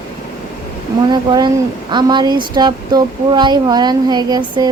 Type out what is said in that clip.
মনে করেন আমার স্টাফ তো পুরাই হয়রান হয়ে গেছে।